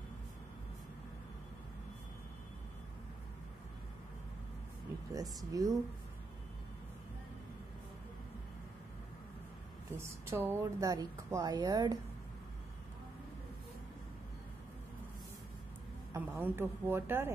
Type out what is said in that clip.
Request you to store the required amount of water.